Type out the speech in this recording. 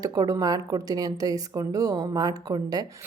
ಕೊಡು, ಮಾಡಿಕೊಡ್ತೀನಿ ಅಂತ ಇಸ್ಕೊಂಡು ಮಾಡಿಕೊಂಡೆ.